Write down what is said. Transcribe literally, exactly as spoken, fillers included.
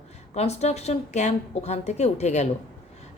Construction camp ওখান থেকে উঠে গেল।